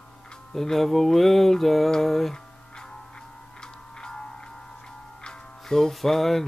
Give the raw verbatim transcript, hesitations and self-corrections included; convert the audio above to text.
They never will die. So find.